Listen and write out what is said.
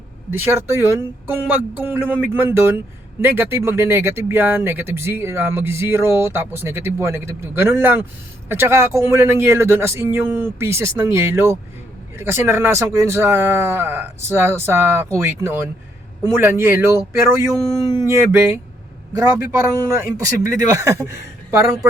Disyerto yun. Kung lumamig man doon, negative, magne-negative yan, negative mag-zero, tapos negative 1, negative 2, ganun lang. At saka kung umulan ng yelo doon, as in yung pieces ng yelo. Kasi naranasan ko yun sa Kuwait noon. Umulan, yelo. Pero yung niebe, grabe, parang imposible, di ba? Parang.